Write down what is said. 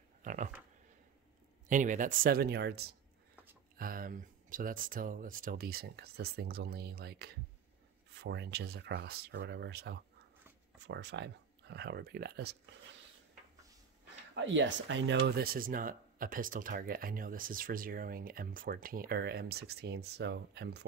I don't know. Anyway, that's 7 yards. So that's still decent because this thing's only like 4 inches across or whatever. So 4 or 5. I don't know how big that is. Yes, I know this is not a pistol target. I know this is for zeroing M14 or M16, so M4.